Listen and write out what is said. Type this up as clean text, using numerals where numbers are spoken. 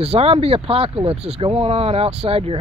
The zombie apocalypse is going on outside your